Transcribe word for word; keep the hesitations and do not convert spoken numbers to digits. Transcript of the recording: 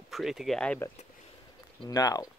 Pretty guy, but now.